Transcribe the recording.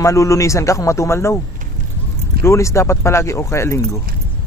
Malulunisan ka kung matumal, no. Lunes dapat palagi o kaya Linggo.